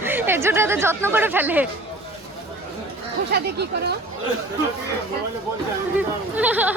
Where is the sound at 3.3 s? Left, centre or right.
Right.